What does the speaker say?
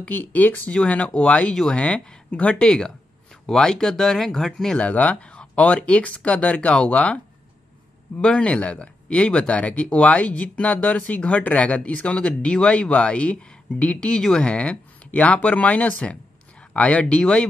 कि x जो है ना, y जो है घटेगा, y का दर है घटने लगा और x का दर क्या होगा, बढ़ने लगा। यही बता रहा है कि y जितना दर से घट रहेगा, इसका मतलब dy by dt जो है यहाँ पर माइनस है, आया dy।